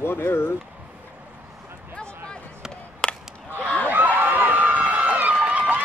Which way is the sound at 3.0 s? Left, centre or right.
Centre.